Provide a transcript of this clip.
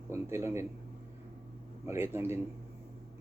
Konti lang din. Maliit lang din.